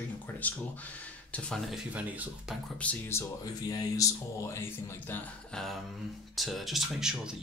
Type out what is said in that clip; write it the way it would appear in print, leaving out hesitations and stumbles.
Your credit score, to find out if you've any sort of bankruptcies or OVAs or anything like that, to just make sure that.